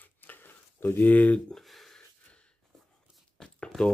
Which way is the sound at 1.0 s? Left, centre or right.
Left.